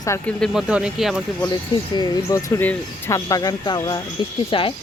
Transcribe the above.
সার্কেলদের মধ্যে অনেকেই আমাকে বলেছে যে এই বছরের ছাদ বাগানটা ওরা দেখতে চায়।